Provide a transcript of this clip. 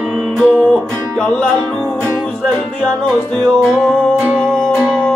Ya la luz del día nos dio.